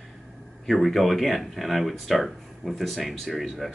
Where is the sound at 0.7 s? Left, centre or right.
Centre.